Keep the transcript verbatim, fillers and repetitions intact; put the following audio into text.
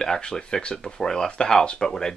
Actually fix it before I left the house, but what I